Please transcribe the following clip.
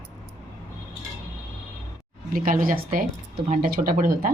आपली कालवं जास्त आहे, तो भांडा छोटा पडत होता.